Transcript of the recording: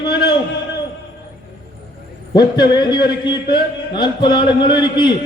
തീരുമാനവും. ഒറ്റ വേദി ഒരുക്കിയിട്ട് 40 ആളുകൾ ഒരുക്കി.